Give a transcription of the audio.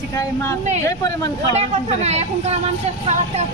খাই মা যে পরিমাণ খাওয়া কথা না, এখনকার মানুষের খাওয়াটা।